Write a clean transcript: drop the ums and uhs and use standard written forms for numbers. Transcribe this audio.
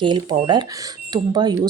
Kale powder ತುಂಬ use.